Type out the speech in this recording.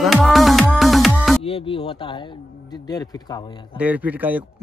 ये भी होता है 1.5 फीट का हो जाता है। 1.5 फीट का एक।